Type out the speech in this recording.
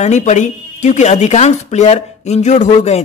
करनी पड़ी क्योंकि अधिकांश प्लेयर इंजर्ड हो गए।